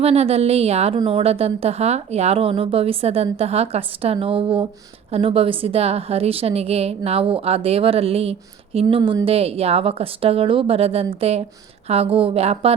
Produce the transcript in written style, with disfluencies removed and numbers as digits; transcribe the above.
ಜೀವನದಲ್ಲಿ ಯಾರು ನೋಡದಂತಹ, ಯಾರು ಅನುಭವಿಸದಂತಹ ಕಷ್ಟ ನೋವು ಅನುಭವಿಸಿದ ಹರೀಶನಿಗೆ ನಾವು ಆ ದೇವರಲ್ಲಿ ಇನ್ನು ಮುಂದೆ ಯಾವ ಕಷ್ಟಗಳೂ ಬರದಂತೆ ಹಾಗೂ ವ್ಯಾಪಾರ.